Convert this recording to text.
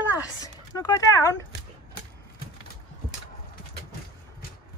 Lass, we'll go down.